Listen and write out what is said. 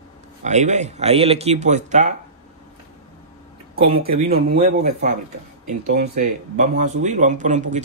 Ahí ve, ahí el equipo está como que vino nuevo de fábrica. Entonces vamos a subirlo, vamos a poner un poquito.